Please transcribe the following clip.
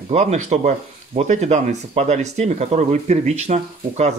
Главное, чтобы вот эти данные совпадали с теми, которые вы первично указывали.